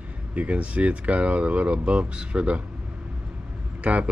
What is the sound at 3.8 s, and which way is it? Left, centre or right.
Speech, right.